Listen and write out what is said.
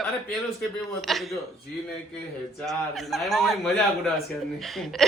અરે, પેલું સ્ટેપ એવું હતું કે જો જીને કે હે ચાર દિન, એમાં મારી મજા ઉડાવશે એમની.